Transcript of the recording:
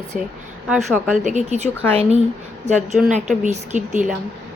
আর সকাল থেকে কিছু খায়নি, যার জন্য একটা বিস্কিট দিলাম।